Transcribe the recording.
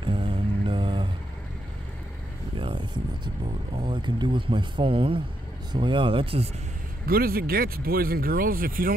And yeah, I think that's about all I can do with my phone. So yeah, that's as good as it gets, boys and girls. If you don't